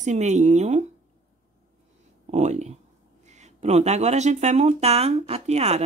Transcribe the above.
Esse meinho. Olha. Pronto, agora a gente vai montar a tiara.